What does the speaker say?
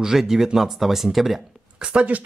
Уже 19 сентября. Кстати, что